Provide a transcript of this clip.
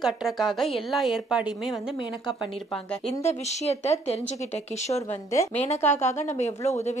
கட்டுறக்காக எல்லா ஏற்பாடையுமே வந்து மேனகா பண்ணிருப்பாங்க. இந்த விஷயத்த தெரிஞ்சுக்கிட்ட கிஷோர் வந்து மேனகாக்காக நம்ம எவ்வளவு உதவி